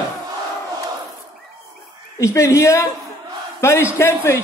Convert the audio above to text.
Ich bin hier, weil ich kämpfe.